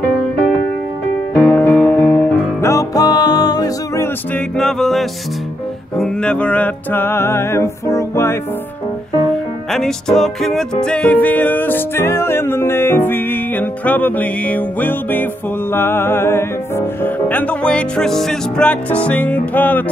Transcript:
Now Paul is a real estate novelist who never had time for a wife. And he's talking with Davy, who's still in the Navy and probably will be for life. And the waitress is practicing politics.